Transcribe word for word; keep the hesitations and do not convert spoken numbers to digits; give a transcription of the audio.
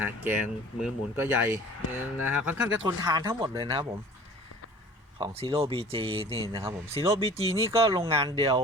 แกนมือหมุนก็ใหญ่นะฮะค่อนข้างจะทนทานทั้งหมดเลยนะครับผม ของ Zero บี จี นี่นะครับผม Zero บี จี นี่ก็โรงงานเดียว